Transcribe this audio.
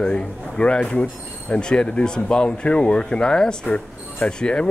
A graduate, and she had to do some volunteer work, and I asked her, has she ever